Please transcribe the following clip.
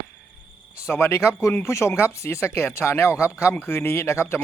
สวัสดีครับคุณผู้ชมครับศรีสะเกษ Channel ครับค่ำคืนนี้นะครับจะ